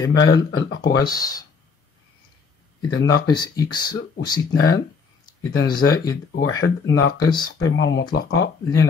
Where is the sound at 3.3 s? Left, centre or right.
Centre.